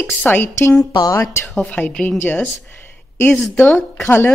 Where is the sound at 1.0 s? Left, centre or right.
Left.